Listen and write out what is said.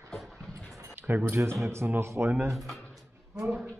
Ja gut, hier sind jetzt nur noch Räume.